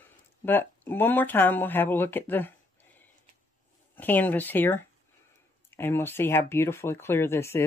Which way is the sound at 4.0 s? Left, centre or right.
Centre.